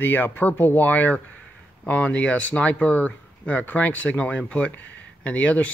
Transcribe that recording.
The purple wire on the Sniper crank signal input, and the other